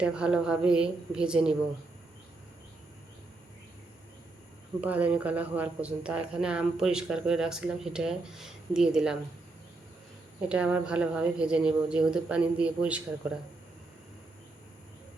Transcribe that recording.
এটা ভালোভাবে ভেজে নিব বাদামি কালার হওয়ার পর্যন্ত। এখানে আম পরিষ্কার করে রাখছিলাম, সেটা দিয়ে দিলাম। এটা আবার ভালোভাবে ভেজে নেব, যেহেতু পানি দিয়ে পরিষ্কার করা।